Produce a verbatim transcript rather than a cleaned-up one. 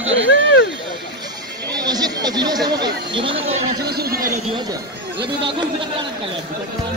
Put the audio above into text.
Ini wasit bajunya sama Pak. Gimana kalau wasit langsung buka baju aja? Lebih bagus buka celana kalian. Buka celana.